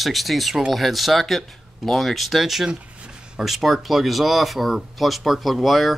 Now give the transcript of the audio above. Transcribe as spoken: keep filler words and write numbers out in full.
sixteen swivel head socket, long extension. Our spark plug is off, our plug spark plug wire.